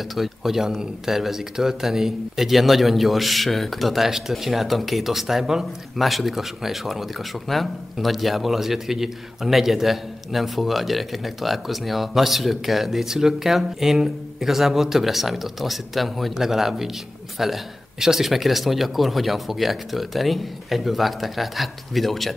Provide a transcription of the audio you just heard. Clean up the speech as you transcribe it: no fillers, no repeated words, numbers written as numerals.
Hogy hogyan tervezik tölteni. Egy ilyen nagyon gyors kutatást csináltam két osztályban, másodikasoknál és harmadikasoknál. Nagyjából az jött ki, hogy a negyede nem fog a gyerekeknek találkozni a nagyszülőkkel, dédszülőkkel. Én igazából többre számítottam, azt hittem, hogy legalább így fele. És azt is megkérdeztem, hogy akkor hogyan fogják tölteni. Egyből vágták rá, hát videóchat.